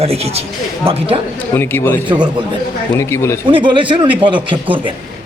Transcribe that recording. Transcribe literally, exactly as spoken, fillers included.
রেখেছি। বাকিটা উনি কি বলেছেন? পবিত্র বলবেন। উনি কি বলেছেন? উনি বলেছেন উনি পদক্ষেপ করবেন।